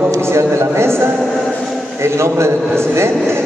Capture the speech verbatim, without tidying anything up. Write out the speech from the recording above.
Oficial de la mesa, el nombre del presidente.